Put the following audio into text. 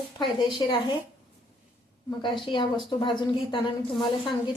खूप फायदेशीर आहे. मग अशी या वस्तू भाजून घेताना मी तुम्हाला सांगितलं.